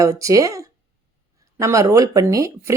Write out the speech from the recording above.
வச்சு நம்ம ரோல் பண்ணி.